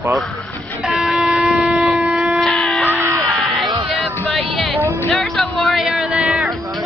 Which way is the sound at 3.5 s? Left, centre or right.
Centre.